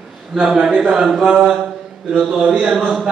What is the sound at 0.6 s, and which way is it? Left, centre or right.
Speech, right.